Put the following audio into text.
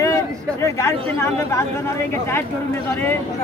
গাড়িতে নামলে বাঁচবে না রে, টাইট গরু ধরে।